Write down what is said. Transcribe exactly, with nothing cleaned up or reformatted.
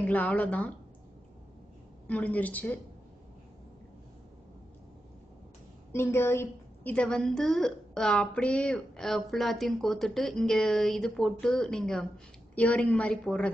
அவ்வளோதான், முடிஞ்சிருச்சு. நீங்கள் இப் இதை வந்து அப்படியே ஃபுல்லாத்தையும் கோத்துட்டு இங்கே இது போட்டு நீங்கள் இயரிங் மாதிரி போடுறது.